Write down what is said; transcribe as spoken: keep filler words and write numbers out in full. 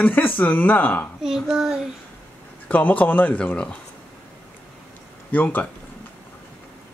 ねすんな。すごい。顔も噛まないでだから。よんかい。